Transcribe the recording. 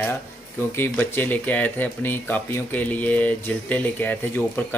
क्योंकि बच्चे लेके आए थे अपनी कापियों के लिए, जिलते लेके आए थे जो ऊपर।